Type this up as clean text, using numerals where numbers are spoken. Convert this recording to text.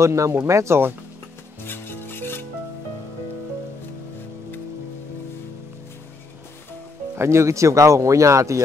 Hơn 1 mét rồi. Như cái chiều cao của ngôi nhà thì